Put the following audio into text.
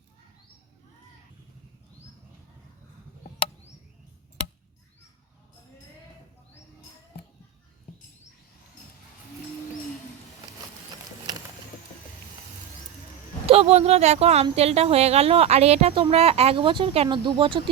তো বন্ধুরা দেখো আম তেলটা হয়ে গেল। আর এটা তোমরা 1 বছর কেন 2 বছর।